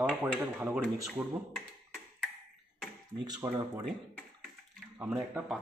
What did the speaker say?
দেওয়ার পরে এটাকে ভালো করে মিক্স করব। মিক্স করার পরে আমরা একটা